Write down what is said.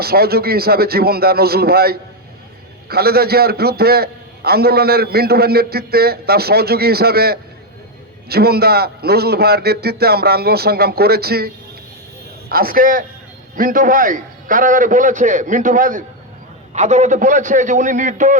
সহযোগী হিসাবে জীবন দা নজরুল ভাই, খালেদা জিয়ার বিরুদ্ধে আন্দোলনের মিন্টু ভাইয়ের নেতৃত্বে তার সহযোগী হিসাবে জীবনদা নজরুল ভাইয়ের নেতৃত্বে আমরা আন্দোলন সংগ্রাম করেছি। আজকে মিন্টু ভাই কারাগারে বলেছে, মিন্টু ভাই আদালতে বলেছে যে উনি নির্দোষ।